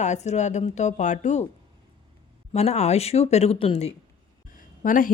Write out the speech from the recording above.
ఆశీర్వాదంతో పాటు మన ఆయుష్ పెరుగుతుంది. మన.